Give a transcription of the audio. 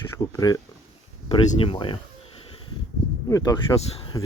Признімаю. Ну і так, зараз.